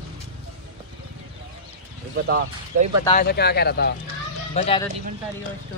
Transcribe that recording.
बता, कभी पता ऐसा क्या कह रहा था? बता दो दीपन सारी।